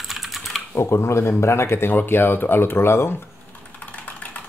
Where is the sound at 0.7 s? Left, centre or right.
Left.